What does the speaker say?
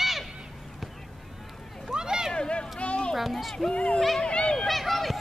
Run this.